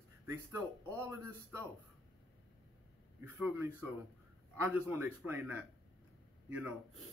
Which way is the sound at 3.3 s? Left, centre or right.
Centre.